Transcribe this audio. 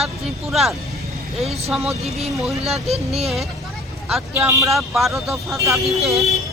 ত্রিপুরার এই শ্রমজীবী মহিলাদের নিয়ে আজকে আমরা 12 দফা দাবিতে।